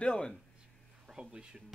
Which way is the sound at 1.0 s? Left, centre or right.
Centre.